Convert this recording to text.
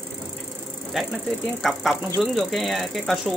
Đấy, nó cái tiếng cọc cọc nó vướng vô cái cao su.